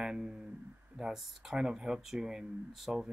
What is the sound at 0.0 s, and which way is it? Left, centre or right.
Speech, centre.